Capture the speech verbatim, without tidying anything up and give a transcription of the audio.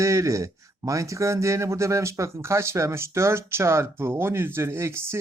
Değeri. Manyetik alan değerini burada vermiş, bakın kaç vermiş? dört çarpı on üzeri eksi.